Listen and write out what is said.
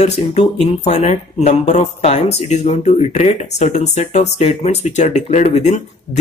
Into infinite number of times it is going to iterate certain set of statements which are declared within